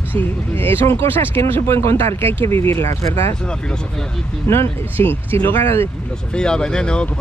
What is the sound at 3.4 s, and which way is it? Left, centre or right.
Speech, centre.